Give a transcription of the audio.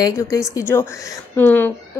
क्योंकि इसकी जो।